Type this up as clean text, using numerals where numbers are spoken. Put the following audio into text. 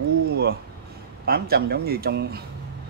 800 giống như trong.